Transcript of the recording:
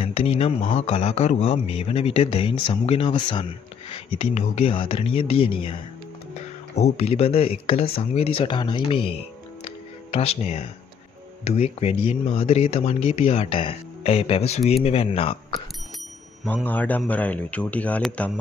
Anthony නම් මහා කලාකරුවා මේ වන විට දැයින් සමුගෙන අවසන්. ඉතින් ඔහුගේ ආදරණීය දියණිය. ඔහු පිළිබඳ එක් කළ සංවේදී සටහනයි මේ. ප්‍රශ්නය. දුවෙක් වැඩියෙන්ම ආදරේ තමන්ගේ පියාට. ඇය පැවසුවේ මෙවැන්නක්. මං ආඩම්බරයිලු චූටි කාලෙත් අම්මා.